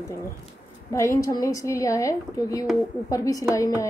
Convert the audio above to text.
देंगे। 2.5 इंच हमने इसलिए लिया है क्योंकि वो ऊपर भी सिलाई में।